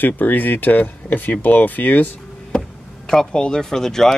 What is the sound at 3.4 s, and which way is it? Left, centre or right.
Speech, centre.